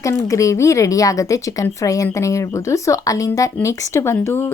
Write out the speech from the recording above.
Chicken gravy ready ಆಗುತ್ತೆ, chicken fry ಅಂತಲೇ ಹೇಳ್ಬೋದು. ಸೊ ಅಲ್ಲಿಂದ ನೆಕ್ಸ್ಟ್ ಬಂದು.